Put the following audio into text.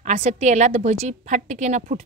असं तेलात भजी फाटकीनं फुट.